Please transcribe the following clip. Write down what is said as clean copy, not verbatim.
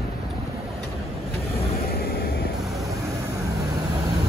(no speech)